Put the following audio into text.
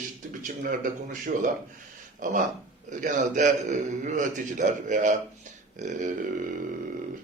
Çeşitli biçimlerde konuşuyorlar. Ama genelde yöneticiler veya